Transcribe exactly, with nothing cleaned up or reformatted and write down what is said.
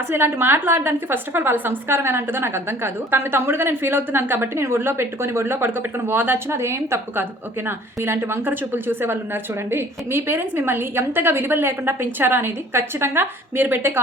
అసలు ఇలాంటి మాట్లాడడానికి first of all వాళ్ళ సంస్కారం ఎలాంటిదో నాకు అర్థం కాదు. తన తమ్ముడుగా నేను ఫీల్ అవుతున్నాను కాబట్టి నేను ఒడిలో పెట్టుకొని, ఒడిలో పడుకోబెట్టుకొని ఓదార్చిన అదేం తప్పు కాదు, ఓకేనా? మీలాంటి వంకర చూపులు చూసే వాళ్ళు ఉన్నారు చూడండి. మీ పేరెంట్స్ మిమ్మల్ని ఎంతగా విలువలు లేకుండా పెంచారా అనేది ఖచ్చితంగా మీరు పెట్టే.